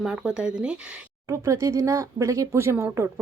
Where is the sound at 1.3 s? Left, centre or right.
Right.